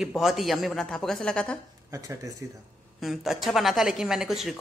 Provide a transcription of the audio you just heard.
बहुत ही यम्मी बना था। आपको कैसा लगा था? अच्छा, टेस्टी था। तो अच्छा बना था, लेकिन मैंने कुछ।